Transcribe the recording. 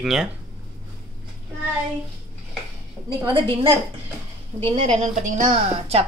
Hi, இன்னைக்கு வந்து dinner என்னன்னு பார்த்தீங்கன்னா.